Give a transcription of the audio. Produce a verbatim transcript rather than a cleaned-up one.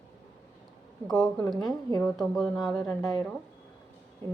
கோகுலுங்க இருபத்தொம்போது நாலு ரெண்டாயிரம்.